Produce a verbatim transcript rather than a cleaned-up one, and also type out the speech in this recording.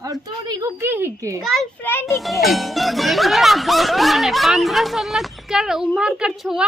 और तोर एगो के ही के गर्लफ्रेंड के। देखला दोस्त मने पंद्रह सोलह कर उम्र कर छुआ।